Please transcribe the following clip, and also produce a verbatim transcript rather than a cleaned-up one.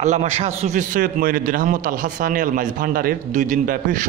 আল্লামা শাহ সুফি সৈয়দ মঈনুদ্দিন আহমদ আল হাসানি আল মাইজভান্ডারীর দুই দিন ব্যাপী।